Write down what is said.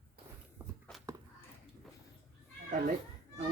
ตัดเล็ก